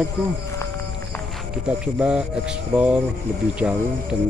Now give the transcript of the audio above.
Kita coba explore lebih jauh.